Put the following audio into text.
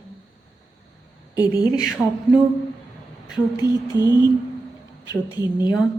এদের স্বপ্ন প্রতিদিন প্রতিনিয়ত।